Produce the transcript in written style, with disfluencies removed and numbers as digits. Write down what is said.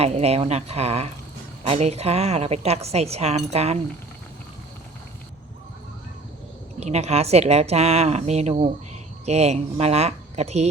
แล้วนะคะ ไปเลยค่ะ เราไปตักใส่ชามกัน นี่นะคะ เสร็จแล้วจ้า เมนูแกงมะระกะทิ